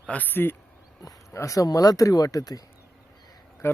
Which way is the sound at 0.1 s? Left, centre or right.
Left.